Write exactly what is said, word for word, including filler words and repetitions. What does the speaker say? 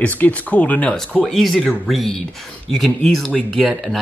It's, it's cool to know. It's cool, easy to read. You can easily get an